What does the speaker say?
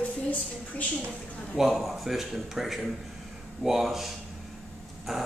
Your first impression of the clinic? Well, my first impression was